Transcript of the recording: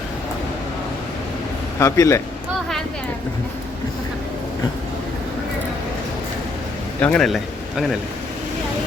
Happy അല്ലേ? ഓ, happy. അങ്ങനല്ലേ, അങ്ങനല്ലേ?